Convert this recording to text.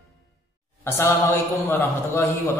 Assalamualaikum warahmatullahi wabarakatuh.